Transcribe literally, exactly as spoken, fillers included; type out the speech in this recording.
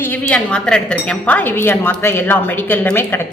இவியான் மாத்திரை எடுத்திருக்கேன்ப்பா. இவியான் மாத்திரை எல்லா மெடிக்கல்லுமே கிடைக்கும்.